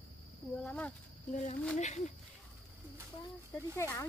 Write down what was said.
Nhiều lắm à? Nhiều lắm luôn đấy. Tớ đi xây áo.